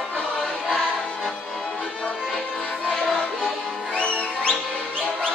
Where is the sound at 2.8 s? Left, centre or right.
Centre.